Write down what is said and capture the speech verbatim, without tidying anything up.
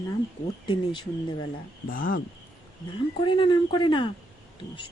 নাম করতে নেই সন্ধেবেলা। বাঘ? নাম করে না, নাম করে না। দুষ্টু।